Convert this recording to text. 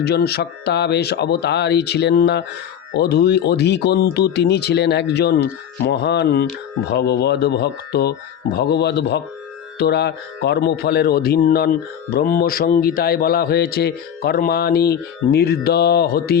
একজন শক্তাবেশ অবতারই ছিলেন না, অধিকন্তু তিনি ছিলেন একজন মহান ভগবদ ভক্ত। ভগবদ ভক্তরা কর্মফলের অধীন নন। ব্রহ্মসংহিতায় বলা হয়েছে, কর্মাণি নির্দহতি।